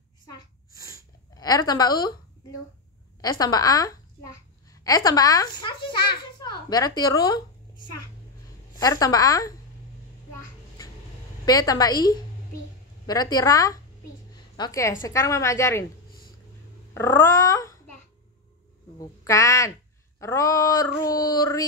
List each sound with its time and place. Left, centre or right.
1.3 s a woman's voice: centre
3.2 s a woman's voice: centre
8.7 s speech: centre
11.4 s a woman's voice: centre
16.9 s speech: centre
18.9 s speech: centre